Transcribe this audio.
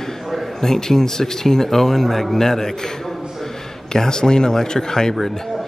1916 Owen Magnetic gasoline electric hybrid.